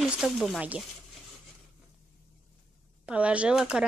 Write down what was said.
Листок бумаги. Положила карандаш.